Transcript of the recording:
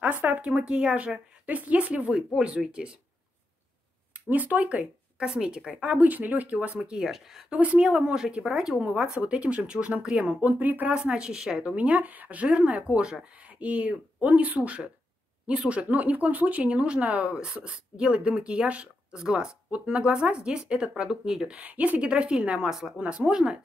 Остатки макияжа. То есть, если вы пользуетесь не стойкой косметикой, а обычный легкий у вас макияж, то вы смело можете брать и умываться вот этим жемчужным кремом. Он прекрасно очищает. У меня жирная кожа, и он не сушит. Не сушит. Но ни в коем случае не нужно делать демакияж с глаз. Вот на глаза здесь этот продукт не идет. Если гидрофильное масло у нас можно